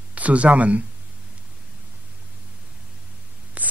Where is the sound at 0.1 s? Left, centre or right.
Right.